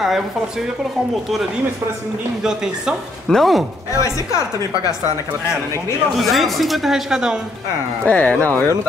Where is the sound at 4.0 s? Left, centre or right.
Left.